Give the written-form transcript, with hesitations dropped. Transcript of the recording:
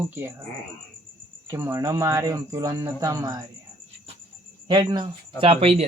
કે મને મારે એમ પેલો નતા મારે. હેડ ને ચા પી દે.